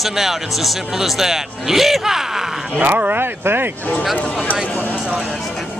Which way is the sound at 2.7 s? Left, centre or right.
Right.